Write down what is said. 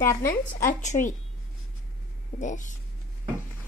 That means a tree. This.